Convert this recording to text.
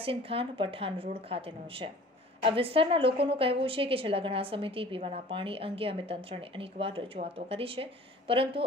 Yasin Khan Pathan road ખાતેનો છે. આ વિસ્તારના લોકોનું કહેવું છે કે છેલ્લા ઘણા સમયથી પીવાના પાણી અંગે અમે તંત્રને અનેકવાર રજૂઆતો કરી છે, પરંતુ